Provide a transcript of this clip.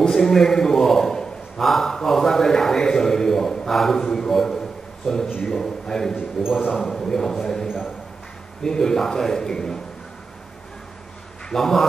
好星靈嘅喎，嚇，個後生仔廿零歲嘅啫喎，但係佢悔改信主喎，喺面前好開心喎，同呢個後生仔傾得，呢對答真係勁啊！諗下。